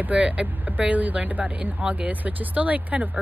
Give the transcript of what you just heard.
I barely learned about it in August, which is still like kind of